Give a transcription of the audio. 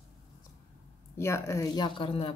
Якорная.